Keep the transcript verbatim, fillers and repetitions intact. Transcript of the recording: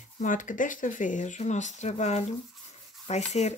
De modo que desta vez o nosso trabalho vai ser